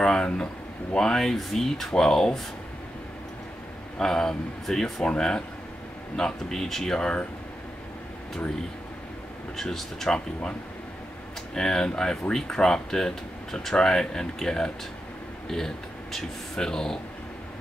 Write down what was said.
On YV12 video format, not the BGR3, which is the choppy one, and I've recropped it to try and get it to fill.